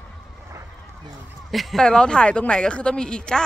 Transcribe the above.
แต่เราถ่ายตรงไหนก็คือต้องมีอีกา